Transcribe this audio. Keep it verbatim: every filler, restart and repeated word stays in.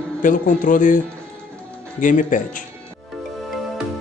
pelo controle Gamepad.